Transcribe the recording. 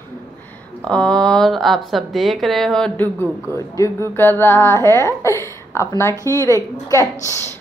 और आप सब देख रहे हो डुगू को, डुगू कर रहा है अपना खीर कैच।